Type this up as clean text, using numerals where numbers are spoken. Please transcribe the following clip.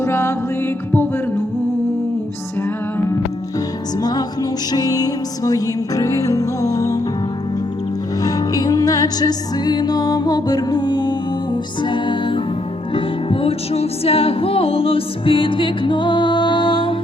Журавлик повернувся, змахнувши їм своїм крилом, і наче сином обернувся, почувся голос під вікном.